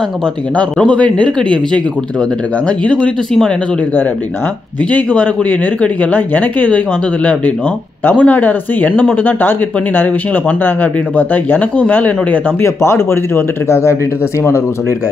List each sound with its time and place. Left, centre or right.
0.6 s a man's voice: centre
2.8 s a man's voice: centre
4.9 s speech: left
8.0 s speech: left
12.6 s speech: left